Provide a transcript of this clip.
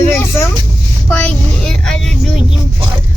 Exam? কয়েকদিন আর 2 দিন পর।